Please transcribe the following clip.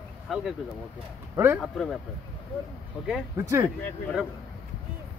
হালকা একটু যাবো। ওকে। রেডি? আপনার ওকে। দিচ্ছি।